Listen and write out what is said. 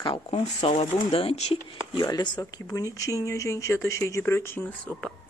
Com sol abundante. E olha só que bonitinho, gente, já tá cheio de brotinhos. Opa.